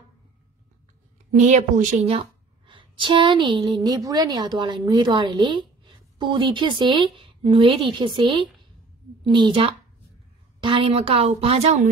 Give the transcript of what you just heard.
နေအပူရှိန်ကြောင့်ချမ်းနေလေနေပူတဲ့နေရာသွားလိုက်နွေးသွားတယ်လေ။ပူသည်ဖြစ်စေနွေးသည်ဖြစ်စေနေကြောင့်ဒါတွေမကောက်ဘာကြောင့်။